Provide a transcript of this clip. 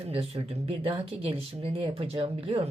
De sürdüm. Bir dahaki gelişimde ne yapacağımı biliyor.